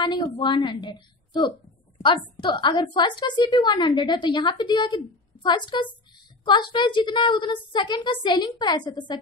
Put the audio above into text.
मानेंगे 100। तो अगर फर्स्ट का सीपी 100 है तो यहाँ पे दिया कि फर्स्ट का कॉस्ट प्राइस जितना है उतना सेकंड का सेलिंग प्राइस है, तो।